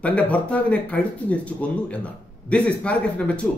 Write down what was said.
തന്റെ ഭർത്താവിനെ കഴുത്തു ഞെരിച്ചു കൊന്നു എന്നാണ്. This is paragraph number 2.